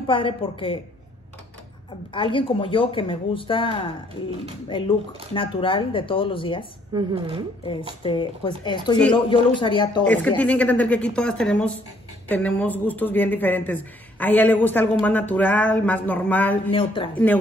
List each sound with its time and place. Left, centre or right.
0.0 s speech: centre
2.1 s speech: centre
6.9 s a woman's voice: centre
8.0 s speech: centre
10.0 s speech: centre
16.7 s speech: centre